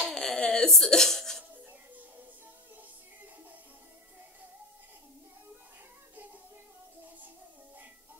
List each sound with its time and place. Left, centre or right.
0.0 s a sound: centre
0.4 s hiccup: centre
1.7 s music: right